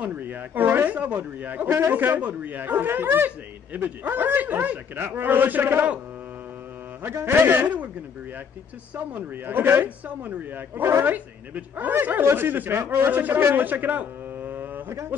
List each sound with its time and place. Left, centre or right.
0.0 s a man's voice: right
7.0 s a man's voice: right
8.9 s a man's voice: right
13.4 s speech: right
13.7 s a sound: right